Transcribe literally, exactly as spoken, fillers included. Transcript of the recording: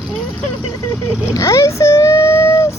Ay, sus!